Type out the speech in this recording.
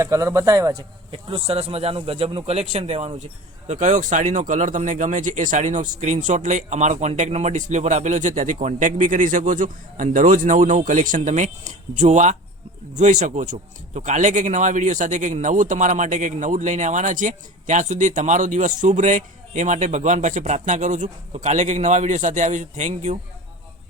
Colour બતાવ્યા છે, એટલું જ સરસ મજાનું ગજબનું કલેક્શન રહેવાનું છે. તો કયો સાડીનો કલર તમને ગમે છે એ સાડીનો સ્ક્રીનશોટ લઈ અમારો contact number display પર આપેલો છે, ત્યાંથી કોન્ટેક્ટ બી કરી શકો છો અને દરરોજ નવું નવું કલેક્શન તમે જોઈ શકો છો. તો કાલે કંઈક નવા વિડીયો સાથે કંઈક નવું તમારા માટે કંઈક નવું જ લઈને આવવાના છીએ. ત્યાં સુધી તમારો દિવસ શુભ રહે એ માટે ભગવાન પાસે પ્રાર્થના કરું છું. તો કાલે કંઈક નવા વિડીયો સાથે આવીશું. Thank you.